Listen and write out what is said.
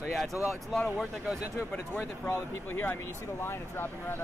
So yeah, it's a lot of work that goes into it, but it's worth it for all the people here. I mean, you see the line, it's wrapping around.